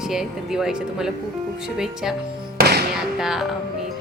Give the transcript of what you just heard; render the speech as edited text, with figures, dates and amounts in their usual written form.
आहे. तर दिवाळीच्या तुम्हाला खूप खूप शुभेच्छा. आणि आता आम्ही